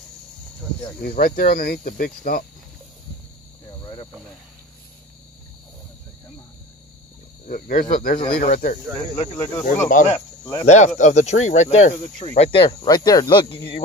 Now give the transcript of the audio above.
Yeah, he's right there underneath the big stump. Yeah, right up in there. Come on. There's a leader right there. Look at the slope. Left of the tree, right there. Of the tree. Right there, right there. Look.